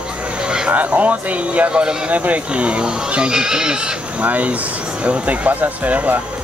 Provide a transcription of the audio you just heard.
Ontem e agora eu me lembrei que eu tinha dito isso, mas eu vou ter que passar as férias lá.